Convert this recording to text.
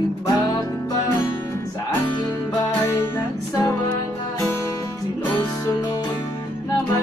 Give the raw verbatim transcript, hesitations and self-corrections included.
Bakit ba sa akin ba'y nagsawa na? Sinusunod naman.